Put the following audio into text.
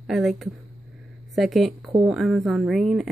I like second Cool Amazon Rain.